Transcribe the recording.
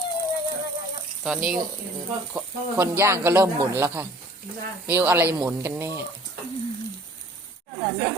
ตอนนี้ คนย่างก็เริ่มหมุนแล้วค่ะ ไม่รู้อะไรหมุนกันแน่